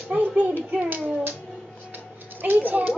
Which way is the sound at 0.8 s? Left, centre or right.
Right.